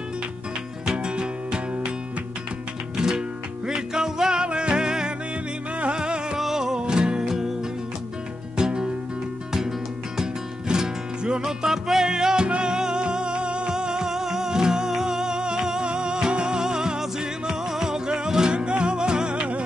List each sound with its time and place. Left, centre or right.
0.9 s music: right
3.0 s music: centre
6.3 s music: centre
8.5 s music: centre
19.3 s music: right